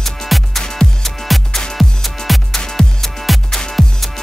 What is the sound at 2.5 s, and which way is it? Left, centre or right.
Music, centre.